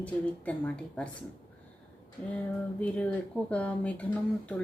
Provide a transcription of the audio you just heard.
వ్యక్తి అన్నమాట ఈ పర్సన్. వీరు ఎక్కువగా మిథునం,